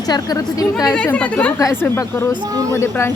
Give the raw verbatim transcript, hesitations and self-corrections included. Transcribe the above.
विचार करत होती मी काय स्वयंपाक करू, काय स्वयंपाक करू. स्कूलमध्ये प्रांश.